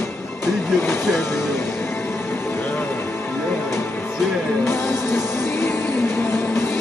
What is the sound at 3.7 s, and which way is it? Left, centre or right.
Music, left.